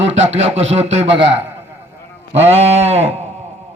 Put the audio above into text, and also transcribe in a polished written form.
टाकल्यावर कसं होतंय बघा. हो.